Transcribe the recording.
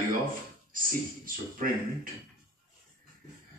Of c. So print.